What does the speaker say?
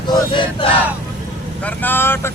Karnataka.